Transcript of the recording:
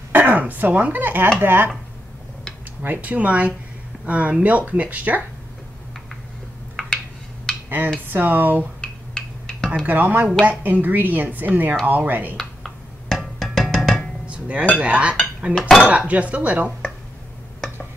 So I'm going to add that right to my milk mixture. And so I've got all my wet ingredients in there already. So there's that. I mixed it up just a little.